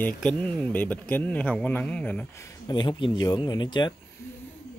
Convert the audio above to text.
Kính, bị bịt kính, không có nắng rồi nó bị hút dinh dưỡng rồi nó chết.